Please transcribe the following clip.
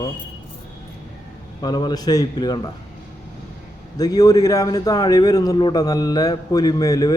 പല പല ഷേപ്പിൽ കണ്ട. ഇതൊക്കെ ഈ 1 ഗ്രാമിന് താഴെ വരുന്നുള്ളൂ കേട്ടോ. നല്ല പൊലിമയിൽ.